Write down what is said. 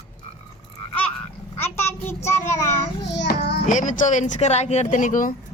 అట్లా ఇచ్చారు కదా. ఏమిచ్చావు వెనుక రాఖీ కడితే నీకు?